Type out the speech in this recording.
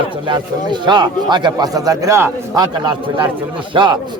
4800, আগে 5000 গ্রা, আগে 4800।